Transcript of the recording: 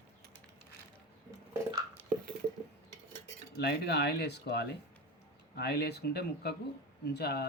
లైట్గా ఆయిల్ వేసుకోవాలి. ఆయిల్ వేసుకుంటే ముక్కకు మంచిగా.